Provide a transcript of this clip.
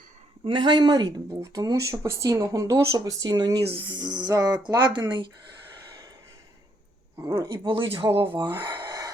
Не гайморит був, тому що постійно гундошу, постійно ніс закладений і болить голова.